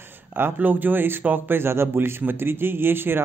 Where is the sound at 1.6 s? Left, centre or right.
Right.